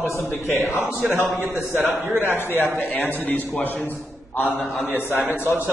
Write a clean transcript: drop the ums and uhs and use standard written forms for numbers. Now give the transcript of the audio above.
With some decay. I'm just going to help you get this set up. You're going to actually have to answer these questions on the assignment. So I'll just